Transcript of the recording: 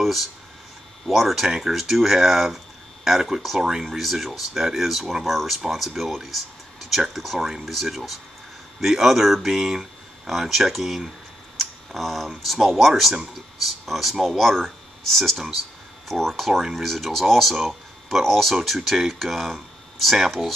Those water tankers do have adequate chlorine residuals. That is one of our responsibilities, to check the chlorine residuals. The other being checking small water systems for chlorine residuals also, but also to take samples.